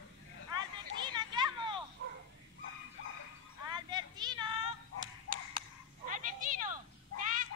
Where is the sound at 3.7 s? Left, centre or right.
Centre.